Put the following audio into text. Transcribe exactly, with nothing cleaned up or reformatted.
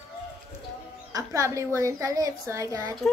I probably wouldn't have lived, so I gotta go.